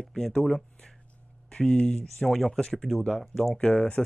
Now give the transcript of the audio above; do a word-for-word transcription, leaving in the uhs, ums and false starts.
bientôt, là. Puis, ils ont, ils ont presque plus d'odeur. Donc, euh, ça,